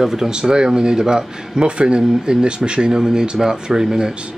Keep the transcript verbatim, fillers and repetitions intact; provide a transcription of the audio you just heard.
Overdone, so they only need about, muffin in, in this machine only needs about three minutes.